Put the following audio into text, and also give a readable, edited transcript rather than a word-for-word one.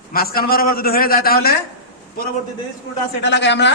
মাঝখান বরাবর যদি হয়ে যায় তাহলে পরবর্তীতে স্ক্রুটা সেটা লাগাই আমরা।